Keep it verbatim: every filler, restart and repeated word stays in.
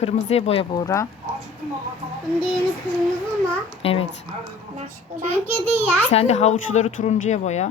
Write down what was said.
Kırmızıya boya Buğra. Bunda yeni kırmızı mı? Evet. Başka. Çünkü diğer Sen de havuçları turuncuya boya.